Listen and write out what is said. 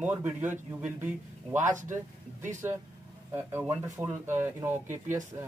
More videos you will be watched this wonderful KPS.